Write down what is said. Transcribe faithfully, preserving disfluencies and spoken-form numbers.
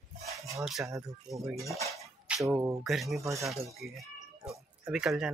बहुत ज़्यादा धूप हो गई है, तो गर्मी बहुत ज़्यादा हो गई है। तो अभी कल जाना।